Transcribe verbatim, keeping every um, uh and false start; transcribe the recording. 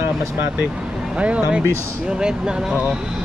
Masbate. Ay, yung red, Tambis. Yung red na ano? Oo.